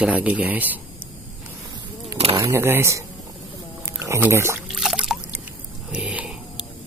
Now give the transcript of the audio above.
Lagi guys. Banyak guys. Ini guys. Wih.